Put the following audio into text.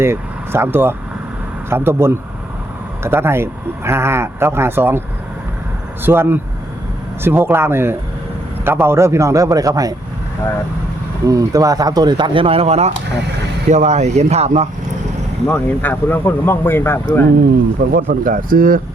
เลขสามตัว สามตัวบน กระตัดให้55กับ52ส่วน16ล่างนี่ กลับเอาเด้อพี่น้องเด้อบ่ได้กลับให้ ครับ แต่ว่าสามตัวนี่ตัดแค่น้อยนะพอเนาะ ครับ เพื่อว่าให้เห็นภาพเนาะ มองเห็นภาพผู้ลางคนก็มองไม่เห็นภาพคือว่า บางคนเพิ่นก็ซื้อ